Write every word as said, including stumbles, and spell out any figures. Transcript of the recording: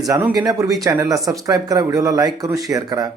जाणून घेण्यापूर्वी चॅनलला सबस्क्राईब करा, व्हिडिओला लाईक करून शेअर करा.